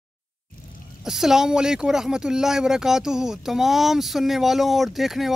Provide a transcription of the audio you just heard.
अस्सलामु अलैकुम रहमतुल्लाहि वबरकातुहू। तमाम सुनने वालों और देखने।